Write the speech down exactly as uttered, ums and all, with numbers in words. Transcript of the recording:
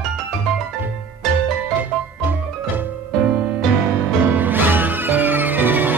(no speech)